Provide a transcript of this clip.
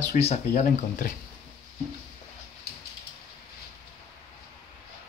Suiza, que ya la encontré.